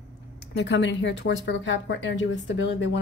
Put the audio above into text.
They're coming in here, Taurus, Virgo, Capricorn energy with stability. They want